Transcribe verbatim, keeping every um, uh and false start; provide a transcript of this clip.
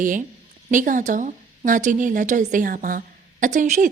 နေကတော့ငါဒီနေ့လက်တွေ့စရာပါအချိန်ရှိ။